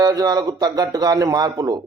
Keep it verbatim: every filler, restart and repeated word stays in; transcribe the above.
ప్రయోజనాలకు తగ్గట్టుగానే మార్పులు.